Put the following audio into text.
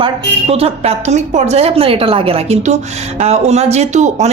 But প্রাথমিক পর্যায়ে আপনার এটা লাগে না, কিন্তু ওনার যেহেতু অনেক।